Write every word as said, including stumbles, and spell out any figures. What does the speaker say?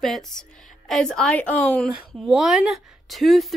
Bits, as I own one, two, three.